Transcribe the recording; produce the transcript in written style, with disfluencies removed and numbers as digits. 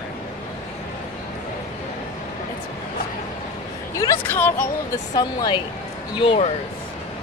You just called all of the sunlight yours.